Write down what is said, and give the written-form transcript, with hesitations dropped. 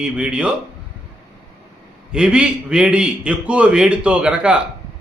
ఈ video heavy వేడి, ఎక్కువ వేడితో గనక.